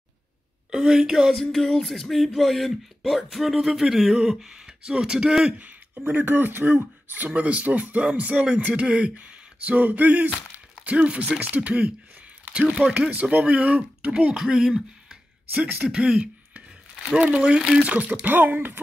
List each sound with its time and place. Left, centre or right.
0.7 s a woman's voice: centre
1.3 s a sound: centre
5.9 s speech: right
10.8 s speech: right
15.5 s speech: right